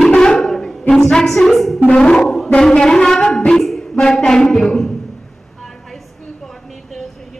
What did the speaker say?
Instructions? No? Then can I have a big but thank you. Our high school coordinator, Sri.